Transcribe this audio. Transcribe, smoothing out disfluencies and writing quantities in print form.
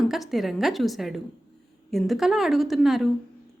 వంక స్థిరంగా చూశాడు. ఎందుకలా అడుగుతున్నారు?